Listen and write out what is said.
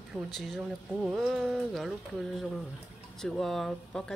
Plhu tsis zoo li qub, gawv lub plhu zoo zoo, tsis ua pob kab.